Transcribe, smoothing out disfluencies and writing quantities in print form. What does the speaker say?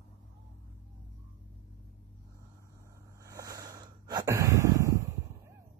(no speech)